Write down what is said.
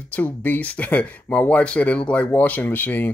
Two beasts. My wife said they look like washing machines.